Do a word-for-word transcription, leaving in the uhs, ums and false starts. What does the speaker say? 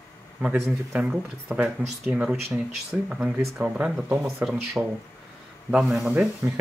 Магазин VIPTIME точка ру представляет мужские наручные часы от английского бренда Thomas Earnshaw. Данная модель.